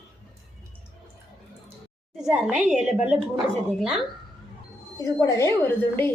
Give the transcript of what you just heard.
ஜாரில் 7 பல்லு பூண்டு சேர்த்துக்கலாம். இது கூடவே ஒரு துண்டு.